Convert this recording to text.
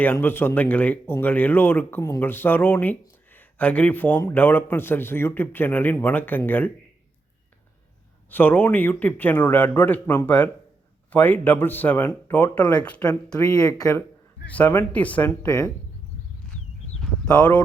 அன்பு சொந்தங்களே, உங்கள் எல்லோருக்கும் உங்கள் Saroni agri farm development service YouTube சேனலின் வணக்கங்கள். சரோனி யூடியூப் சேனலோட advertise number 577. Total extent 3 acre 70 cent. தார்.